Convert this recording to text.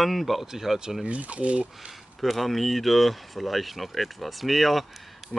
Baut sich halt so eine Mikropyramide, vielleicht noch etwas mehr.